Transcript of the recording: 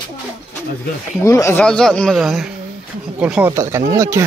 Gul ajat jat ma da. Kol ho ta kan nga ke.